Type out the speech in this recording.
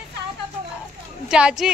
चाची।